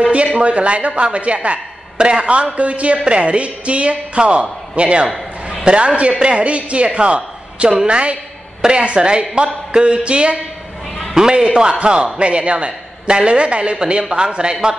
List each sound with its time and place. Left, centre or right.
0.0 s a man's voice: right
2.0 s a man's voice: right
2.5 s a man's voice: right
11.2 s speech: centre
11.8 s a man's voice: right